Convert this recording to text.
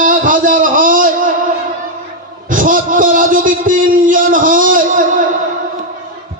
1000 হয়, শতকরা যদি 3 জন হয়।